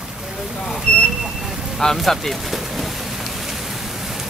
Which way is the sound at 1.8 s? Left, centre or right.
Centre.